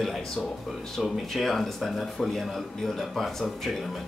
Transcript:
So make sure you understand that fully and all the other parts of trigonometry.